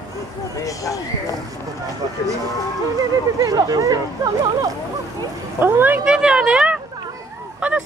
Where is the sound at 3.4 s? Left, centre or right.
Right.